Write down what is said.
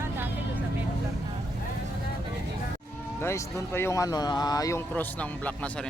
Dati doon sa may lugar na. Guys, doon pa yung ano, yung cross ng Black Nazarene.